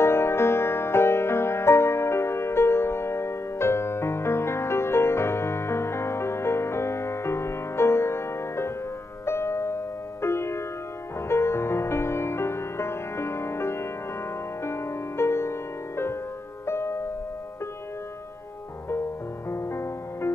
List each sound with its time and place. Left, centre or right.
0.0 s music: left
16.6 s music: left
19.5 s music: left